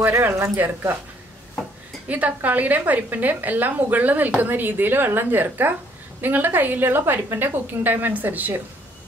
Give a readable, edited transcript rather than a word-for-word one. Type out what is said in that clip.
വെള്ളം ചേർക്കുക. ഈ തക്കാളിയുടെയും പരിപ്പിന്റെയും എല്ലാം മുകളിൽ നിൽക്കുന്ന രീതിയിൽ വെള്ളം ചേർക്കുക. നിങ്ങളുടെ കയ്യിലുള്ള പരിപ്പിന്റെ കുക്കിംഗ് ടൈം അനുസരിച്ച്.